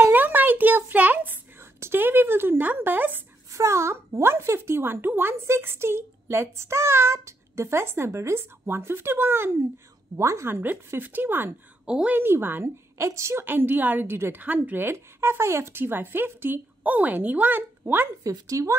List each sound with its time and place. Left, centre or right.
0.1 s a sound: right
3.5 s a child's voice: right
10.1 s a woman's voice: right
10.5 s speech: right
11.8 s a woman's voice: centre
12.2 s a child's voice: right
12.9 s a woman's voice: right
13.5 s a child's voice: right
18.5 s a woman's voice: right